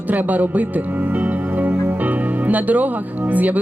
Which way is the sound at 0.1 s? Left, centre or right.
Right.